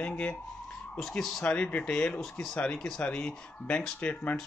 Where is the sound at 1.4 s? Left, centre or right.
Left.